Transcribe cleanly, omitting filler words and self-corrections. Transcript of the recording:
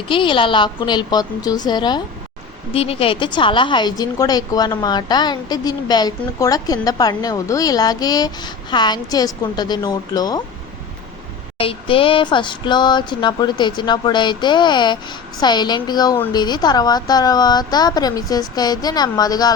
ఇలా లాక్కుని వెళ్ళిపోతుంది చూసారా. దీనికైతే చాలా హైజీన్ కూడా ఎక్కువ అన్నమాట. అంటే దీని బెల్ట్ని కూడా కింద పడనివ్వదు, ఇలాగే హ్యాంగ్ చేసుకుంటుంది నోట్లో. అయితే ఫస్ట్లో చిన్నప్పుడు తెచ్చినప్పుడు అయితే సైలెంట్గా ఉండేది. తర్వాత తర్వాత ప్రెమిసెస్కి అయితే నెమ్మదిగా.